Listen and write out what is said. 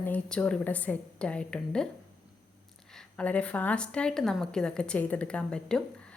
നെയ്ച്ചോറ് ഇവിടെ സെറ്റായിട്ടുണ്ട്. വളരെ ഫാസ്റ്റായിട്ട് നമുക്കിതൊക്കെ ചെയ്തെടുക്കാൻ പറ്റും.